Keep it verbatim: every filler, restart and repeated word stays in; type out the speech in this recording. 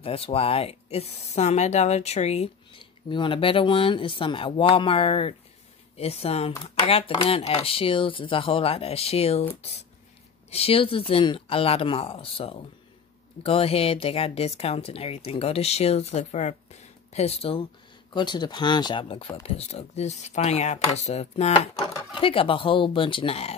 That's why it's some at Dollar Tree. If you want a better one, it's some at Walmart. It's some, I got the gun at Shields. It's a whole lot at Shields. Shields is in a lot of malls, so go ahead. They got discounts and everything. Go to Shields, look for a pistol. Go to the pawn shop, look for a pistol. Just find out a pistol. If not, pick up a whole bunch of knives.